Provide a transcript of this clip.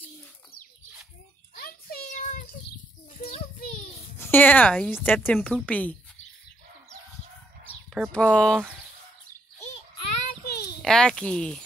Yeah, you stepped in poopy. Purple. Ackee.